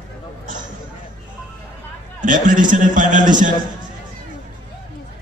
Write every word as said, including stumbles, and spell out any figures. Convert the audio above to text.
Referee decision, final decision.